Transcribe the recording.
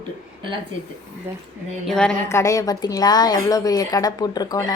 எல்லாம் சேர்த்து. இங்க பாருங்க கடையை பார்த்தீங்களா, எவ்வளோ பெரிய கடை போட்டிருக்கோம்.